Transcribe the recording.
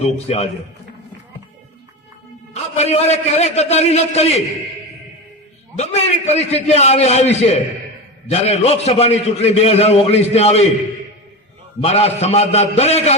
દુઃખ છે આજે. આ પરિવારે ક્યારેય ગદ્દારી નથી કરી. ગમે એવી પરિસ્થિતિ આવી છે. જ્યારે લોકસભાની ચૂંટણી 2019 ની આવી, મારા સમાજના દરેક